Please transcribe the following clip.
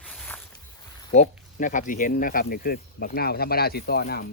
ปกนะครับสิเห็นนะครับนี่คือบักนาวธรรมดาสิต่อน้ำ